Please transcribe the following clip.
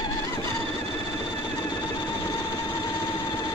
(no speech)